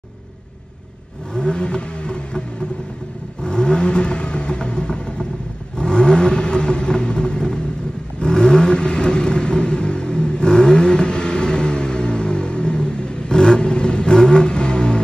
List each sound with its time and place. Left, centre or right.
1.3 s vehicle: left
3.4 s vehicle: left